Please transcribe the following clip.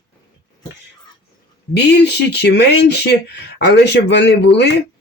Більші чи менші, але щоб вони були.